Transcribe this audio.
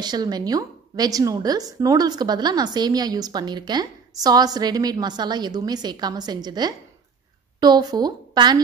Special menu veg noodles. நூடுல்ஸ்க்கு பதிலாக நான் சேமியா யூஸ் பண்ணியிருக்கேன். சாஸ், ரெடிமேட் மசாலா எதுவுமே சேர்க்காம செஞ்சது. டோஃபு பேனில்.